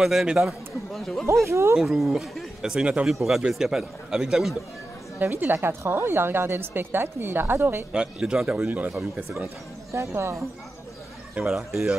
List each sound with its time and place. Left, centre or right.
0.0 s a man's voice: centre
0.5 s a man's voice: centre
1.4 s speech: right
1.8 s a man's voice: centre
3.1 s a man's voice: centre
5.2 s a woman's voice: right
7.9 s a man's voice: centre
8.5 s speech: right
9.9 s speech: right
11.3 s a man's voice: centre